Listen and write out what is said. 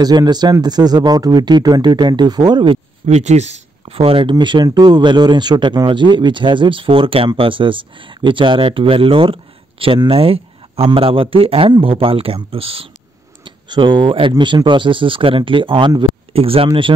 As you understand, this is about VT 2024, which is for admission to Vellore Institute of Technology, which has its four campuses, which are at Vellore, Chennai, Amravati and Bhopal campus. So admission process is currently on. Examination